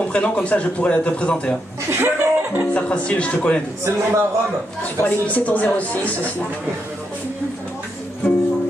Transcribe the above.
Prénom, comme ça je pourrais te présenter. Hein. Ça facile, je te connais. C'est le nom d'un rhum. Tu pourrais lui glisser ton 06 aussi.